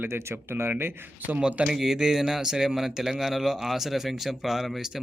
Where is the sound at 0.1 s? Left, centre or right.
Right.